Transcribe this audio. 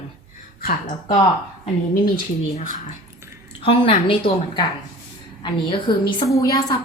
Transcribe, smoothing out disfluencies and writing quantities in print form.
ค่ะ แล้วก็อันนี้ไม่มีทีวีนะคะ ห้องน้ำในตัวเหมือนกัน อันนี้ก็คือมีสบู่ยาสระ